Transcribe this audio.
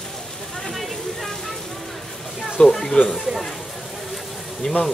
そう、いくらなんですか？2万。